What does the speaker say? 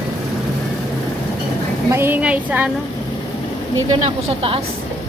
Maingay sa ano. Dito na ako sa taas.